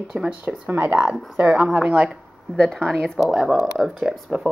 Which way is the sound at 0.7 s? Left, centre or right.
Right.